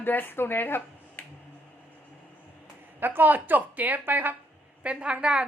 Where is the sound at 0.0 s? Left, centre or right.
Left.